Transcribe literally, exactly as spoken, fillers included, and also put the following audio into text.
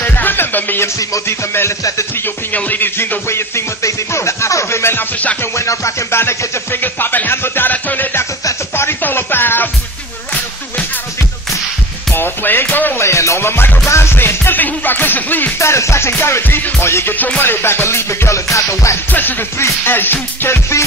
Remember me, M C Mo D, the man that's at the T O P and ladies, you know way it seems what they see me. The eyes are gleaming, I'm so shocking when I'm rocking, bound to get your fingers popping, have no doubt I turn it down, cause that's the party's all about. Do it right or do it, I don't need no all playing gold land on the mic, rhyme saying M C who rock vicious lead, satisfaction guaranteed. Or you get your money back, believe me, girl, it's not the whack. Treacherous three, as you can see.